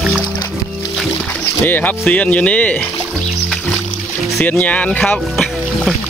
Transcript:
นี่ครับเซียนอยู่นี่ เซียนยานครับ